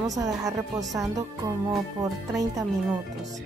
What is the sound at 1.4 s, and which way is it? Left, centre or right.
Speech, centre.